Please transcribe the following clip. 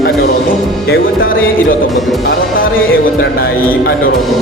501 76 29 66 72 501.